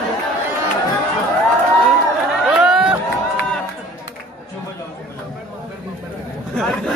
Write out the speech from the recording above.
चुप हो जाओ, चुप हो जाओ।